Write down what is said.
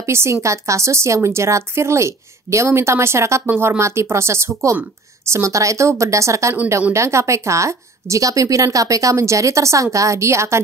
Singkat kasus yang menjerat Firli, dia meminta masyarakat menghormati proses hukum. Sementara itu, berdasarkan Undang-Undang KPK, jika pimpinan KPK menjadi tersangka, dia akan